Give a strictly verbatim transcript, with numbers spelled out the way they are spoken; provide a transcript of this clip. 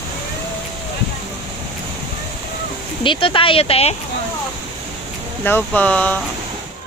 Dito tayo, te. Hello po.